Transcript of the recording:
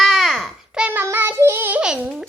ถ้วยมาม่าที่เห็น